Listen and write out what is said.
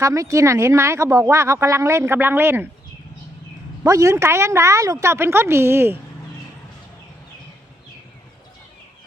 เขาไม่กินอ่ะ เห็นไหม เขาบอกว่าเขากำลังเล่น กำลังเล่น บ่ยืนไกลยังได้ ลูกเจ้าเป็นคนดี